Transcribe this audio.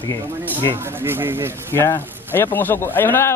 Sige. Sige. Sige. Ya. Ayaw pangusog. Ayaw na.